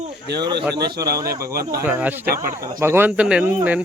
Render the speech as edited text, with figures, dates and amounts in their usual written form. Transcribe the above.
ದೇವರು ಶನೇಶ್ವರ ಅವನೇ ಭಗವಂತ. ಅಷ್ಟೇ. ಕಾಪಾಡ್ತಾನೆ. ಭಗವಂತನ.